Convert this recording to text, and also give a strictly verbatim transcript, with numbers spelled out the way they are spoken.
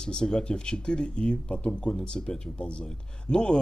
Если сыграть эф четыре и потом конь на цэ пять выползает. Ну,